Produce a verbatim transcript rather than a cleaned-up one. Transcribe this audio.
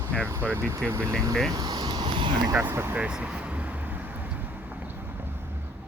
এরপরে দ্বিতীয় বিল্ডিংয়ে মানে কাজ করতে এসেছি।